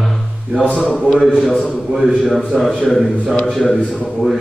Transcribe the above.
يا صقر قريش، يا صقر قريش، يا مساعد شادي، مساعد شادي، صقر قريش.